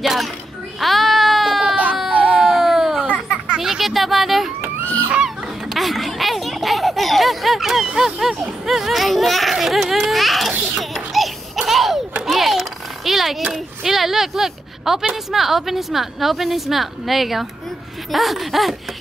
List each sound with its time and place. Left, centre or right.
0.0 s speech: centre
0.7 s baby cry: centre
2.0 s baby cry: right
2.4 s a sound: centre
5.8 s a sound: centre
8.6 s a child's voice: centre
10.8 s music: centre
12.3 s a sound: centre
13.5 s a woman's voice: centre